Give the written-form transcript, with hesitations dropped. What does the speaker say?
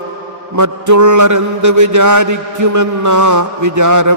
മറ്റുള്ളരെന്ത് വിചാരിക്കുമെന്ന വിചാരം.